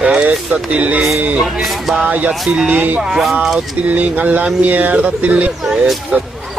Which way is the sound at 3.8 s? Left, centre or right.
Right.